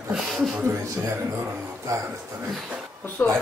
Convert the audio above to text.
Devo insegnare loro a nuotare, stare. Posso?